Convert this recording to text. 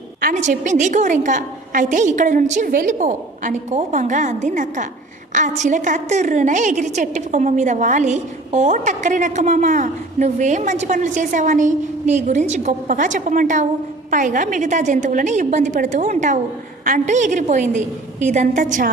అని చెప్పింది గోరింక. అయితే ఇక్కడ నుంచి వెళ్ళిపో అని కోపంగా అంది నక్క. ఆ చిలక తుర్రున ఎగిరి చెట్టు కొమ్మ మీద వాలి, ఓ టక్కరి నక్క మామ, నువ్వేం మంచి పనులు చేశావని నీ గురించి గొప్పగా చెప్పమంటావు, పైగా మిగతా జంతువులను ఇబ్బంది పెడుతూ ఉంటావు అంటూ ఎగిరిపోయింది. ఇదంతా.